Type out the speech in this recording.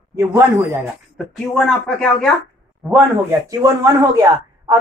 ये 1 हो जाएगा। तो Q1 आपका क्या हो गया, 1 हो गया, Q1 1 हो गया। अब।